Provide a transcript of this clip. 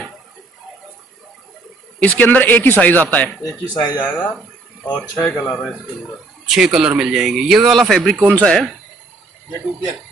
इसके अंदर एक ही साइज आता है, एक ही साइज आएगा और 6 कलर है इसके अंदर। 6 कलर मिल जाएंगे। ये वाला फैब्रिक कौन सा है? ये डुपियन।